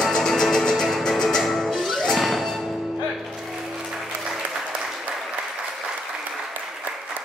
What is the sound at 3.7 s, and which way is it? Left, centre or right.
Music, centre.